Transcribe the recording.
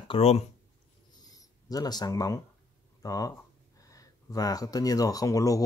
Chrome rất là sáng bóng. Đó. Và tất nhiên rồi, không có logo.